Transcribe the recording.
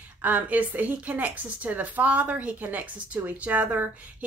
Is that he connects us to the Father. He connects us to each other.